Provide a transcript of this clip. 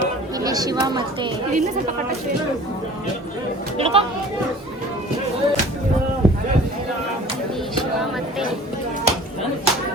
ಇಲ್ಲಿ ಶಿವ ಮತ್ತೆ ಹಿಡ್ಕೊ. ಇಲ್ಲಿ ಶಿವ ಮತ್ತೆ.